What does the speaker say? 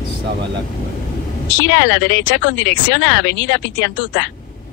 Gira a la derecha con dirección a Avenida Pitiantuta.